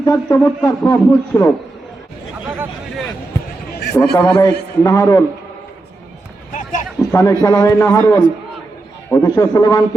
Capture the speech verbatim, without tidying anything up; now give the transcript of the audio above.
যার চমৎকার ফলাফল ছিল। চমৎকারভাবে নাহারুল স্থানে খেলা হয়, নাহারুল উদ্দেশ্য সুলেমান।